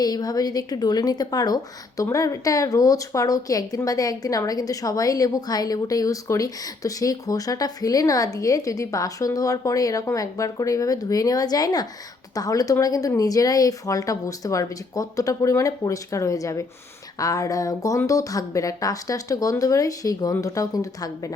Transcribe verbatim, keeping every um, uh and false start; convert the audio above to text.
এইভাবে যদি একটু ডলে নিতে পারো, তোমরা এটা রোজ পারো কি একদিন বাদে একদিন, আমরা কিন্তু সবাই লেবু খাই, লেবুটা ইউজ করি। তো সেই খোসাটা ফেলে না দিয়ে যদি বাসন ধোয়ার পরে এরকম একবার করে এইভাবে ধুয়ে নেওয়া যায় না, তো তাহলে তোমরা কিন্তু নিজেরাই এই ফলটা বুঝতে পারবে যে কতটা পরিমাণে পরিষ্কার হয়ে যাবে। আর গন্ধও থাকবে না, একটা আস্তে আস্তে গন্ধ বেরোয়, সেই গন্ধটাও কিন্তু থাকবে না।